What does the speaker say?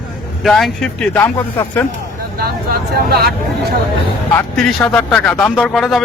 ডায়াং 50, দাম কত চাচ্ছেন? দাম চাচ্ছি আমরা 38,000। 38,000 টাকা। দাম দর করা যাবে।